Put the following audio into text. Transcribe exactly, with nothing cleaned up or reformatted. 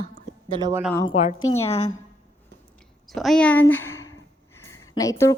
Dalawa lang ang kwarto niya. So, ayan. Naitour.